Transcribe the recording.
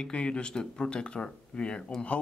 Kun je dus de protector weer omhoog.